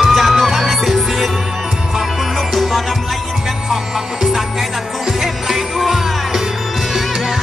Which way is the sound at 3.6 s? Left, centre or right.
Centre.